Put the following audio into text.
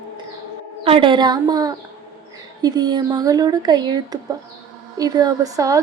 அட ராமா, இது என் மகளோட கையெழுத்துப்பா. இது அவ.